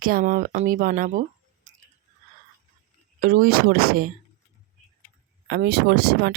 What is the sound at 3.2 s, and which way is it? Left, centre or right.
Speech, right.